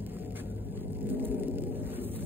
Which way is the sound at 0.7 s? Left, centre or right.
Centre.